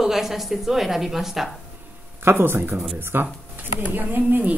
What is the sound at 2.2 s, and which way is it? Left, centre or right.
Speech, right.